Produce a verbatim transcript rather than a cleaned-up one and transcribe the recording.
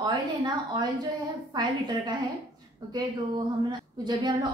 Oil है ना, oil जो है फाइव लीटर का है। ओके, तो हम तो जब भी हम लोग।